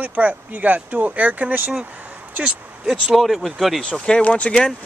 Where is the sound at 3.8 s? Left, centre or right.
Left.